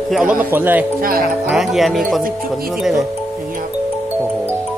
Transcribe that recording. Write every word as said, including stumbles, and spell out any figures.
คือเอารถมาขนเลย ใช่ครับ นะเฮียมีคน สิบชุด ขนรถได้เลย ยี่สิบชุดอย่างเงี้ยครับ โอ้โห